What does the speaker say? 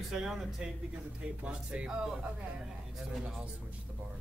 You set it on the tape because the tape blocks There's tape. Oh, okay. And then I'll switch the bar.